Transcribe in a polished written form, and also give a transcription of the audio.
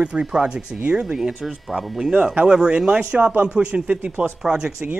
Or three projects a year? The answer is probably no. However, in my shop, I'm pushing 50 plus projects a year.